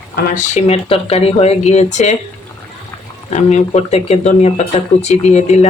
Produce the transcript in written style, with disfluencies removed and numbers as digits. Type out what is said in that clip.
আমার শিমের তরকারি হয়ে গিয়েছে। আমি উপর থেকে ধনিয়া পাতা কুচি দিয়ে দিলাম।